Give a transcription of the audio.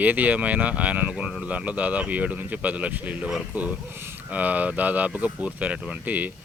ఏది ఏమైనా ఆయన అనుకున్నటువంటి దాంట్లో దాదాపు 7 నుంచి 10 లక్షల ఇళ్ళ వరకు దాదాపుగా పూర్తయినటువంటి.